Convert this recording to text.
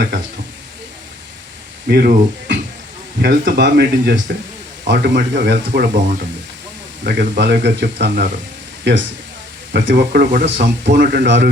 కష్టం. మీరు హెల్త్ బాగా మెయింటైన్ చేస్తే ఆటోమేటిక్గా వెల్త్ కూడా బాగుంటుంది. దగ్గర బాలయ్య గారు చెప్తా అన్నారు. ఎస్, ప్రతి ఒక్కరు కూడా సంపూర్ణటువంటి ఆరోగ్యం.